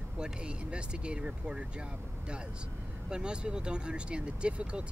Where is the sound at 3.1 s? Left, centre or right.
Centre.